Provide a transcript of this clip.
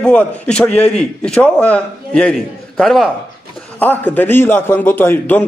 بود، یہِ چھو یٲری، یہِ چھو یٲری۔ کروا؟ اکھ دلیٖل اکھ وَنہٕ بہٕ تۄہہِ دۄن۔